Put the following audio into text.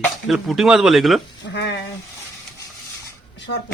এগুলো পুঁটি মাছ বলে এগুলো? হ্যাঁ।